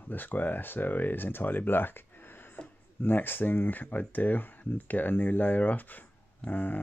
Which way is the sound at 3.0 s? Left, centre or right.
Left.